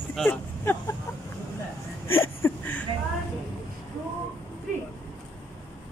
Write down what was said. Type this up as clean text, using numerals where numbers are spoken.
1, 2, 3.